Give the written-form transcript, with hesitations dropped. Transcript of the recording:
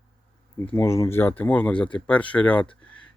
От можна взяти перший ряд.